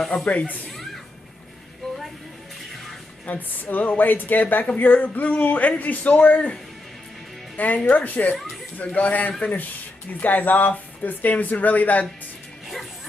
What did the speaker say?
Upgrades. That's a little way to get back up your blue energy sword and your other shit. So go ahead and finish these guys off. This game isn't really that.